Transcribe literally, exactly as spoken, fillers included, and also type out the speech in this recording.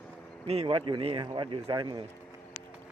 นี่วัดอยู่นี่วัดอยู่ซ้ายมือ